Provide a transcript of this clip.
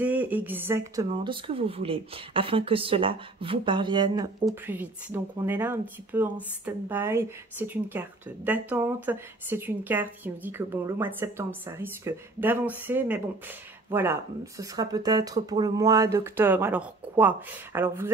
Exactement de ce que vous voulez afin que cela vous parvienne au plus vite. Donc on est là un petit peu en stand-by, c'est une carte d'attente, c'est une carte qui nous dit que bon, le mois de septembre, ça risque d'avancer, mais bon, voilà, ce sera peut-être pour le mois d'octobre. Alors quoi? Alors vous